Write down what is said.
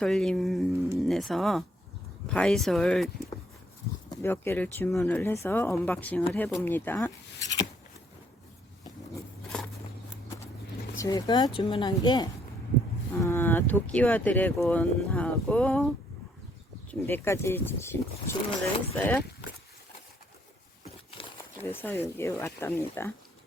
바이솔님에서 바이솔 몇 개를 주문을 해서 언박싱을 해봅니다. 저희가 주문한 게 도끼와 드래곤하고 좀 몇 가지 주문을 했어요. 그래서 여기 왔답니다.